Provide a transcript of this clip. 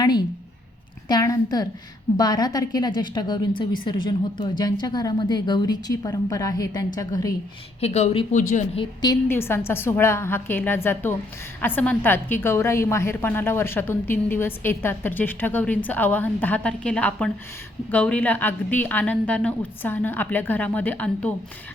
आणि त्यानंतर 12 तारखेला ज्येष्ठा गौरींचं विसर्जन होतं. ज्यांच्या घरामध्ये गौरीची परंपरा आहे त्यांच्या घरी हे गौरीपूजन हे 3 दिवसांचा सोहळा हा केला जातो. असं म्हणतात की गौराई माहेरपणाला वर्षातून 3 दिवस येतात, तर ज्येष्ठा गौरींचं आवाहन 10 तारखेला आपण गौरीला अगदी आनंदानं उत्साहानं आपल्या घरामध्ये आणतो.